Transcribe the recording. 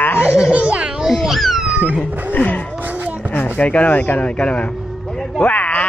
Ah, ikaw naman, ikaw naman, ikaw naman. Wah!